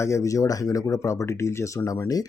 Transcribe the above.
అలాగే విజయవాడ హైవేలో కూడా ప్రాపర్టీ డీల్ చేస్తున్నామండి.